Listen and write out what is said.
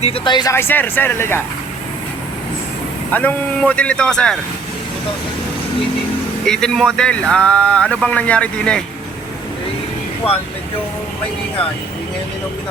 Dito tayo sa kay Sir. Sir, halika. Anong model nito, sir? 2018. 18 model. Ano bang nangyari din eh? Eh, Juan, medyo may ingay. Hindi ngayon nila.